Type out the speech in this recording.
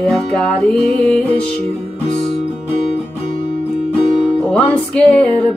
I've got issues. Oh, I'm scared of